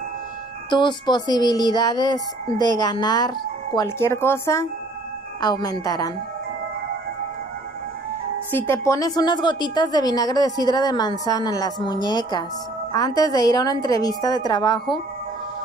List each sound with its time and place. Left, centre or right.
0.7 s music: centre
8.5 s music: centre